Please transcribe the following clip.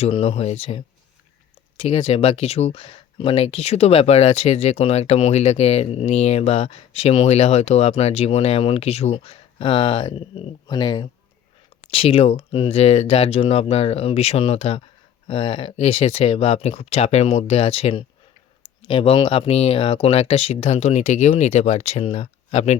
জন্য হয়েছে, ঠিক আছে? বা কিছু মানে কিছু তো ব্যাপার আছে যে কোনো একটা মহিলাকে নিয়ে, বা সে মহিলা হয়তো আপনার জীবনে এমন কিছু মানে ছিল যে যার জন্য আপনার বিষণ্ণতা এসেছে বা আপনি খুব চাপের মধ্যে আছেন এবং আপনি কোনো একটা সিদ্ধান্ত নিতে গিয়েও নিতে পারছেন না। আপনি।